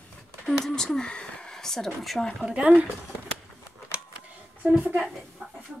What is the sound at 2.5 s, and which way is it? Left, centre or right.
Speech, right.